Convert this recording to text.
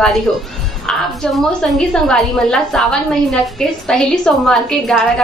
संगवारी हो, आप जम्मो संगी संगवारी मन ला सावन महीना के पहली सोमवार के गाड़ा।